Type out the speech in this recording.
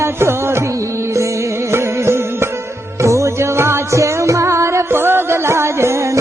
થોભી રે, પૂજવા છે મારે પગલા.